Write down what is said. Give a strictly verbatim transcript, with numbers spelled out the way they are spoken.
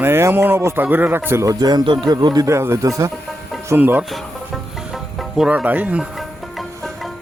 মানে এমন অবস্থা করে রাখছিল যে রোদি দেখা যাইতেছে সুন্দর পুরাটাই।